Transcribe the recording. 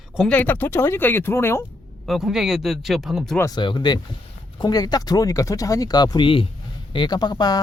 공장에 딱 도착하니까 이게 들어오네요. 공장에 제가 방금 들어왔어요. 근데 공장에 딱 들어오니까 도착하니까 불이 이게 깜빡깜빡.